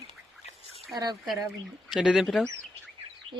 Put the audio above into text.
ఖరాబ్ ఖరాబ్ ఉంది. ఎన్ని తెంపినావు?